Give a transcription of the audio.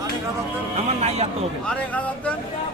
আমার নাই এত হবে।